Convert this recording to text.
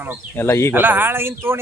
ಎಲ್ಲ ಈಗ ಎಲ್ಲ ಹಾಳಾಗಿನ್ ತೋಣಿ.